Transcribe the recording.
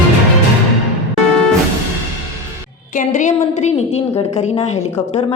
કેન્દ્રીય મંત્રી નીતિન ગડકરીના હેલિકોપ્ટરમાં.